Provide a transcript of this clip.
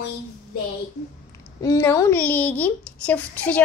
Véi. Não ligue se eu fizer.